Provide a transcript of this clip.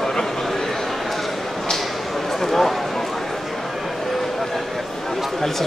Καλή σας.